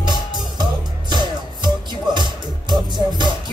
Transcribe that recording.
Uptown, funk you up. Uptown, funk you.